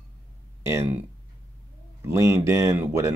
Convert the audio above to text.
and leaned in with a